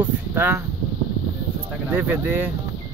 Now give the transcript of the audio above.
Tá? DVD.